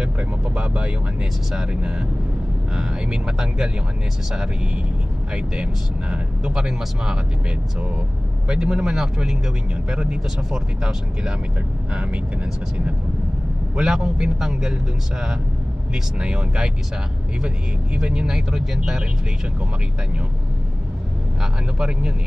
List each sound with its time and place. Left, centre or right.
0.6 s speech: right
5.3 s speech: centre
8.5 s speech: centre
13.7 s speech: centre
17.9 s speech: centre
18.3 s speech: centre
21.4 s speech: centre